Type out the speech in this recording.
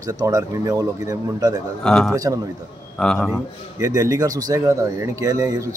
तोंडार खंय मेवलो कितें म्हणटा तेका, डिप्रेशनान वयता. आनी हे दिल्लीकार सुसेगाद, हेणें केलें हे.